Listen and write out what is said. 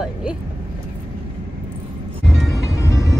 Ni.